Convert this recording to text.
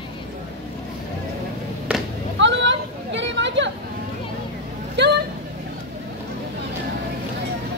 Haluan kiri maju. Jalan.